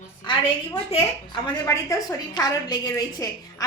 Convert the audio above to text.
আর এরই মধ্যে আমাদের বাড়িতেও শরীর খারাপ লেগে রয়েছে।